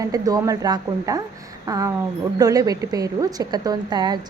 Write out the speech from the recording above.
అంటే దోమలు రాకుండా ఒడ్డోళ్ళే పెట్టిపోయారు, చెక్కతో తయారు.